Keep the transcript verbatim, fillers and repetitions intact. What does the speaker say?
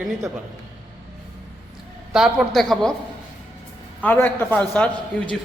নিতে পারেন। তারপর দেখাবো আরও একটা পালসার ইউজি।